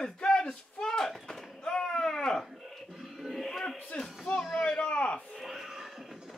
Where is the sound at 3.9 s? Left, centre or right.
Left.